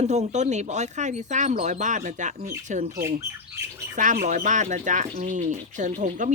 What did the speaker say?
ธงต้นนี้ป้าอ้อยค่ายที่300 บาทนะจ๊ะนี่เชิญธง300 บาทนะจ๊ะนี่เชิญธงก็มี